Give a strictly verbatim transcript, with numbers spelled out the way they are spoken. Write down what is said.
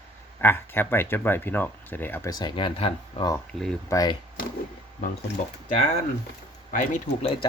อ่ะ แคปไว้จดไว้พี่น้องจะได้เอาไปใส่งานท่านอ๋อลืมไป บางคนบอกจานไปไม่ถูกเลยจ